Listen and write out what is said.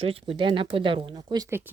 Щось буде на подарунок. Ось такі.